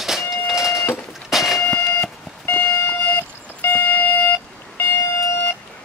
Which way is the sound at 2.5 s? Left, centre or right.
Left.